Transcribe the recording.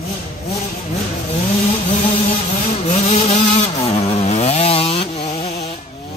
(no speech)